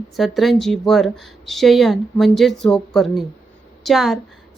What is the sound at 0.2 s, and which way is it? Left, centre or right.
Speech, centre.